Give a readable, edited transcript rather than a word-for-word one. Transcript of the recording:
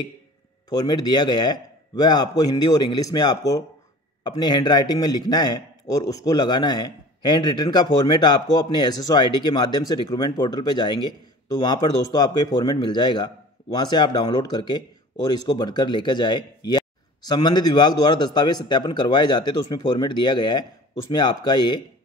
एक फॉर्मेट दिया गया है, वह आपको हिंदी और इंग्लिश में आपको अपने हैंड राइटिंग में लिखना है और उसको लगाना है। हैंड रिटन का फॉर्मेट आपको अपने SSO ID के माध्यम से रिक्रूटमेंट पोर्टल पे जाएंगे तो वहाँ पर दोस्तों आपको ये फॉर्मेट मिल जाएगा। वहाँ से आप डाउनलोड करके और इसको भरकर लेकर जाए। या संबंधित विभाग द्वारा दस्तावेज सत्यापन करवाए जाते तो उसमें फॉर्मेट दिया गया है, उसमें आपका ये।